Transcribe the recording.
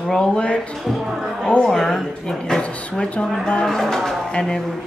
Roll it, or there's a switch on the bottom and it'll